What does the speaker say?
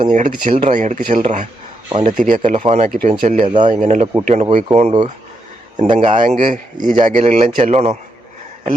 എടുക്ക് ചെല്ലറാ, എടുക്ക് ചെല്ലറാ. അവന്റെ തിരിയൊക്കെ ഫോണാക്കിയിട്ട് ചെല്ലി. അതാ ഇങ്ങനെയെല്ലാം കൂട്ടിക്കൊണ്ട് പോയിക്കൊണ്ട് എന്തെങ്കിലും ആയെങ്കിൽ ഈ ജാഗയിലെല്ലാം ചെല്ലണോ.